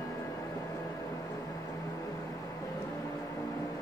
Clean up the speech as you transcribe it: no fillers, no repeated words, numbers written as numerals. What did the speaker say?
(no speech)